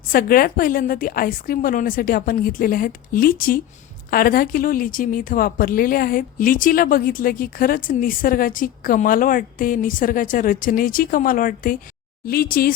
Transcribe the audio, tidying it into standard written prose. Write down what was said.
सगळ्यात पहिल्यांदा ती आईस्क्रीम बनवण्यासाठी आपण घेतलेले आहेत लिची. अर्धा किलो लिची मी इथं वापरलेले आहेत. लिचीला बघितलं की खरंच निसर्गाची कमाल वाटते, निसर्गाच्या रचनेची कमाल वाटते. लिची.